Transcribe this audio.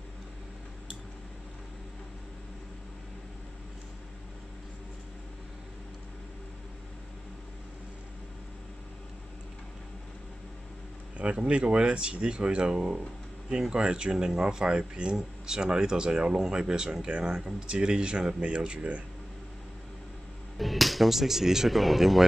係啦，咁呢個位呢，遲啲佢就應該係轉另外一塊片上嚟呢度就有窿可以俾你上鏡啦。咁至於呢支槍就未有住嘅。咁適時啲出個紅點位。